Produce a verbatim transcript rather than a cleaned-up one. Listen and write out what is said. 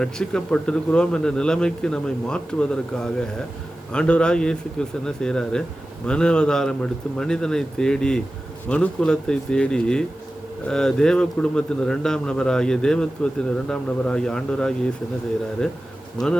ரட்சிக்கப்பட்டிருக்கிறோம் என்ற நிலைமைக்கு நம்மை மாற்றுவதற்காக ஆண்டவராக இயேசு கிறிஸ்து என்ன செய்கிறாரு? மனு அவதாரம் எடுத்து மனிதனை தேடி, மனுக்குலத்தை தேடி, தேவ குடும்பத்தின் இரண்டாம் நபராகிய, தேவத்துவத்தின் இரண்டாம் நபராகிய ஆண்டவராகிய இயேசு என்ன செய்கிறாரு? மனு.